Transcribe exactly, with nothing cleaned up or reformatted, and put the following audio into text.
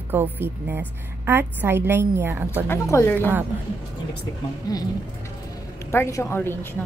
Co Fitness at sideline niya ang pag Anong color yan? Yung lipstick mo. Mm-mm. Parang siyang orange, no?